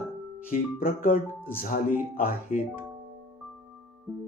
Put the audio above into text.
ही प्रकट झाली आहेत.